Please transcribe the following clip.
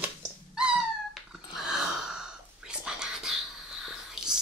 With banana.